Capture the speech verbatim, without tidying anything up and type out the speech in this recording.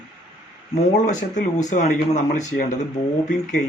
മുകൾ വശത്ത് ലൂസ് കാണിക്കുമ്പോൾ നമ്മൾ ചെയ്യേണ്ടത് ബോബിൻ.